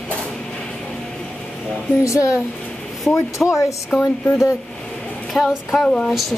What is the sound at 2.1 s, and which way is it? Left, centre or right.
Speech, left.